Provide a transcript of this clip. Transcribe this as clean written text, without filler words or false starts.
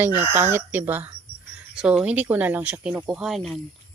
Nyo, pangit, 'di ba? So, hindi ko na lang siya kinukuhanan.